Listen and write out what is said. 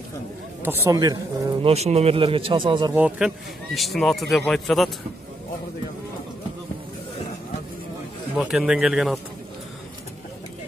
91. Мына ушул номерлерге чалсаңыздар болот экен. Иштин аты деп айтып жатат. Нокенден келген ат.